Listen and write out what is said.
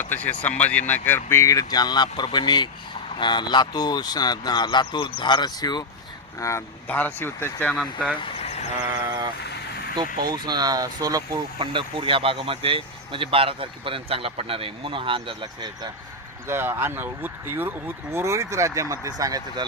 तसेच संभाजीनगर, बीड, जालना, परभणी, लातूर, धाराशिव, त्याच्यानंतर तो पाऊस सोलापूर, पंढरपूर या भागामध्ये म्हणजे 12 तारखेपर्यंत चांगला पडणार आहे. म्हणून हा अंदाज लक्षात घ्यायचा. जर आणि उर्वरित राज्यामध्ये सांगायचं झालं.